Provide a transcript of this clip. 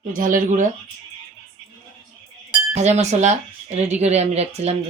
ঝালের গুঁড়া, ভাজা মশলা রেডি করে আমি রাখছিলাম।